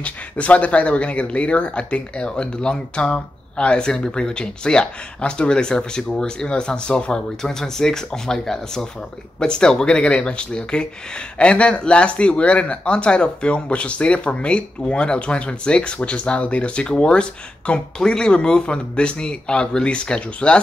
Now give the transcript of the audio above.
Despite the fact that we're going to get it later, I think in the long term, it's going to be a pretty good change. So yeah, I'm still really excited for Secret Wars, even though it sounds so far away. 2026, oh my god, that's so far away. But still, we're going to get it eventually, okay? And then lastly, we're at an untitled film, which was slated for May 1 of 2026, which is now the date of Secret Wars, completely removed from the Disney release schedule. So that's